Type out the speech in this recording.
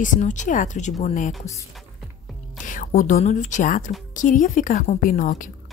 No teatro de bonecos. O dono do teatro queria ficar com Pinóquio.